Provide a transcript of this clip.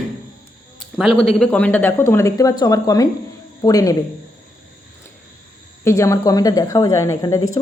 ভালো করে দেখবে, কমেন্টটা দেখো, তোমরা দেখতে পাচ্ছ আমার কমেন্ট পড়ে নেবে। এই যে আমার কমেন্টটা দেখাও যায় না এখানটা, দেখতে।